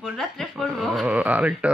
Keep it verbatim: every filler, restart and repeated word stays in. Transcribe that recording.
রাত্রে পরবো। আরেকটা।